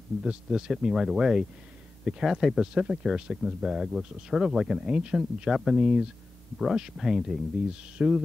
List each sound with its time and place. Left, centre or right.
0.2 s speech: centre